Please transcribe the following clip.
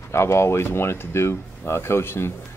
I've always wanted to do, coaching.